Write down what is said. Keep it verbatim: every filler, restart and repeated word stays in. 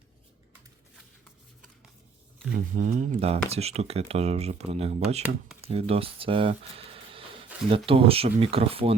Угу, да, ці штуки я теж вже про них бачив. Відос. Це для того, щоб мікрофон.